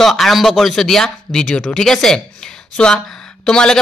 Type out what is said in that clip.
তো আৰম্ভ কৰিছোঁ দিয়া ভিডিঅ'টো, ঠিক আছে? চোৱা তোমালোকে।